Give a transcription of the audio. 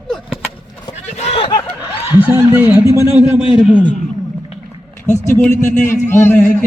വിശാലിന്റെ അതിമനോഹരമായ ഒരു bowling. First ബോളിൽ തന്നെ അവരുടെ.